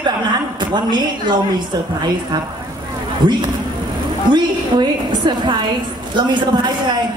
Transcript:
แบบนั้นวันนี้เรามีเซอร์ไพรส์ครับ วิ วิ อุ้ยเซอร์ไพรส์ เรามีเซอร์ไพรส์ไง